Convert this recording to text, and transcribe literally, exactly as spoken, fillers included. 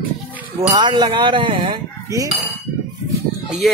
गुहार लगा रहे हैं कि ये।